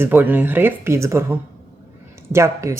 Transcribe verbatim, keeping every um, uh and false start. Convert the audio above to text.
Бейсбольної гри в Пітсбургу. Дякую.